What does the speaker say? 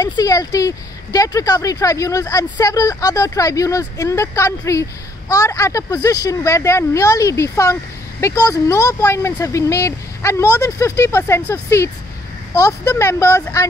NCLT, debt recovery tribunals and several other tribunals in the country are at a position where they are nearly defunct because no appointments have been made and more than 50% of seats of the members and